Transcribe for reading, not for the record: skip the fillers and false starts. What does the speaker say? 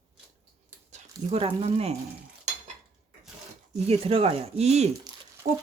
자, 이걸 안 넣네. 이게 들어가야 이 꼭.